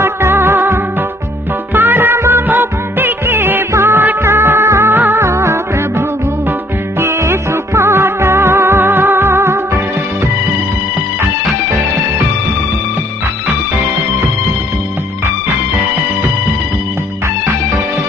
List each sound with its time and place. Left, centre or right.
0.0 s music: right
5.2 s music: right